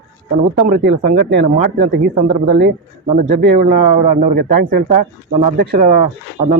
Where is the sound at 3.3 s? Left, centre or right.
Right.